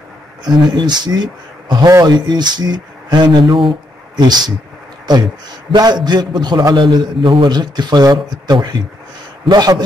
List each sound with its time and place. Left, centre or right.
0.5 s speech: right
4.2 s speech: right
5.7 s a man's voice: right